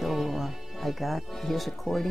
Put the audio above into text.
So I got his accordion.